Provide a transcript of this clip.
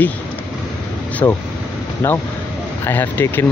So now I have taken